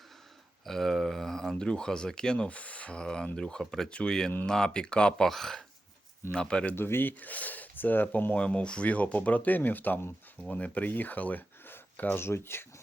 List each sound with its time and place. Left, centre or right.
0.6 s speech: centre
2.5 s speech: left
3.6 s speech: centre
3.8 s speech: centre
6.3 s speech: centre
6.7 s speech: left
7.2 s speech: left
8.4 s speech: left
12.2 s speech: left